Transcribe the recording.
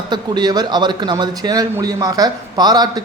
நடத்தக்கூடியவர். அவருக்கு நமது சேனல் மூலியமாக பாராட்டு.